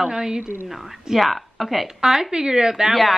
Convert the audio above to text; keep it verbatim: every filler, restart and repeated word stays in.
No, you did not. Yeah, okay. I figured out that Yeah,